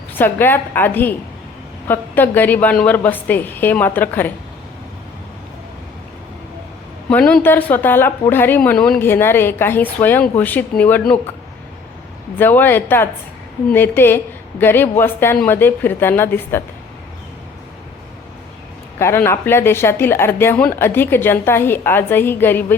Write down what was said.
सगळ्यात आधी फक्त गरिबांवर बसते हे मात्र खरे. म्हणून तर स्वतःला पुढारी म्हणवून घेणारे काही स्वयंघोषित निवडणूक जवळ येताच नेते गरीब वस्त्यांमध्ये फिरताना दिसतात. कारण आपल्या देशातील अर्ध्याहून अधिक जनता ही आजही गरिबी.